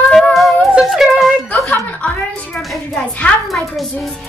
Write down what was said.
Subscribe. Go comment on our Instagram if you guys have the Microzoos.